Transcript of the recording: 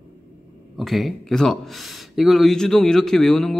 오케이. 그래서 이걸 의주동 이렇게 외우는.